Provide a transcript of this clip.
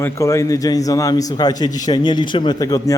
Kolejny dzień za nami, słuchajcie, dzisiaj nie liczymy tego dnia.